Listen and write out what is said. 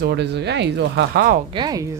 What is guys? Oh, haha, guys.